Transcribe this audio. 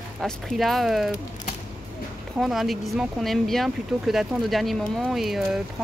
À ce prix-là, prendre un déguisement qu'on aime bien plutôt que d'attendre au dernier moment et prendre.